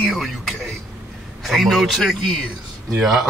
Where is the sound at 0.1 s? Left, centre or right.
Centre.